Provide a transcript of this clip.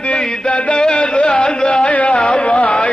دده يا دده يا.